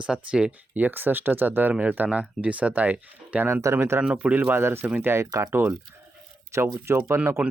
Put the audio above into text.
761चा दर मिळताना दिसत आहे. त्यानंतर मित्रांनो, पुढील बाजार समिती आहे काटोल. 54.